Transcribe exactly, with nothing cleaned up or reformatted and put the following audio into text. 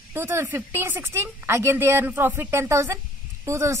Two thousand fifteen sixteen again they earn profit ten thousand. Two thousand.